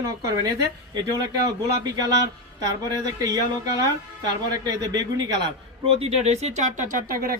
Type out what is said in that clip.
Knock করবেন। এই যে এটা হলো একটা গোলাপি কালার, তারপরে এই যে একটা ইয়েলো কালার, তারপর একটা এই যে বেগুনি কালার। প্রতিটা ড্রেসে চারটা চারটা করে।